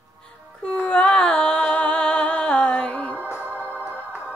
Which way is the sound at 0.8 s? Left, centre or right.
Left.